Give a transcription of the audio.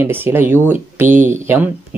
இண்டஸ்ட்ரியில் UPM.